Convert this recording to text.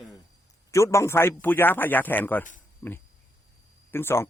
จุดบั้งไฟปู๋จาพญาแถนก่อน นี่ ตึงสอง